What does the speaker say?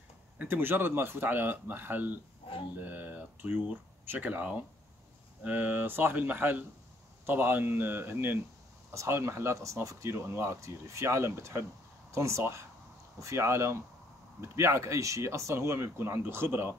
انت مجرد ما تفوت على محل الطيور بشكل عام، صاحب المحل طبعا هن أصحاب المحلات أصناف كثير وأنواع كثير، في عالم بتحب تنصح وفي عالم بتبيعك اي شيء، أصلا هو ما بيكون عنده خبره.